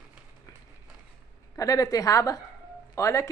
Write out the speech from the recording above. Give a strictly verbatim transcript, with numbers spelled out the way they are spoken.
Cadê a beterraba? Olha aqui.